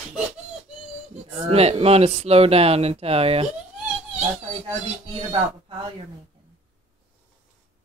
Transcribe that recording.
I'm going to slow down, Natalia. That's why you gotta be neat about the pile you're making.